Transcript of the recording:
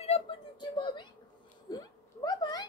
Bye bye.